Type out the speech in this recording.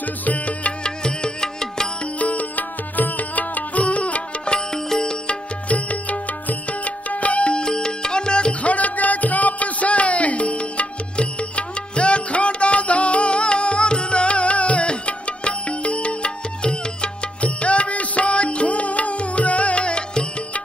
અને ખડગે કાપશે એ ખાડા ધાર રે, એવી સાખું રે.